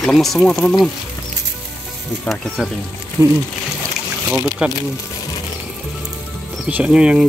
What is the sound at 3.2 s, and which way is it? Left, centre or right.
Speech, right.